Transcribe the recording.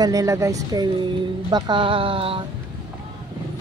Nila guys kay baka.